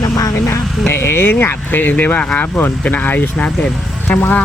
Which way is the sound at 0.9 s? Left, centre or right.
Left.